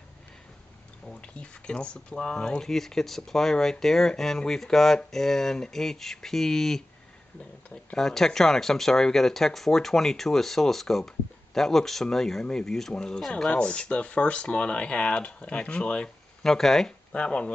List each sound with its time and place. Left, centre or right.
1.2 s speech: left
16.4 s speech: centre
17.1 s speech: left